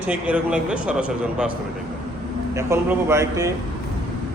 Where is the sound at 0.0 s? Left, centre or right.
Centre.